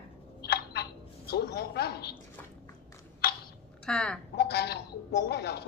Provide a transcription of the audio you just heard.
06 นั่น ค่ะ บ่กันวงไว้แล้ว